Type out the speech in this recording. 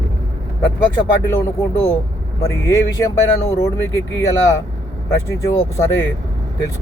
ప్రతిపక్ష పార్టీలో వండుకుంటూ మరి ఏ విషయం పైన నువ్వు రోడ్డు మీదకి ఎక్కి అలా ప్రశ్నించవో ఒకసారి తెలుసుకో.